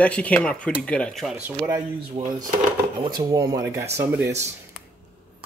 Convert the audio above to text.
It actually came out pretty good. I tried it. So what I used was, I went to Walmart, I got some of this.